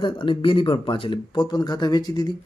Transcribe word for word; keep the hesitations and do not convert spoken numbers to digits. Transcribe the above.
અને બેની પણ પાંચ, એટલે પોતપોતાની ઘાતાંક વેચી દીધી.